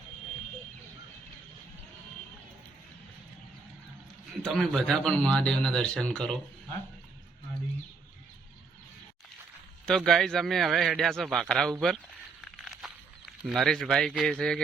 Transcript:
તમે બધા પણ મહાદેવના દર્શન કરો. તો ગાઈઝ, અમે હવે હેડ્યા છો ભાખરા ઉપર. નરેશભાઈ કહે છે કે.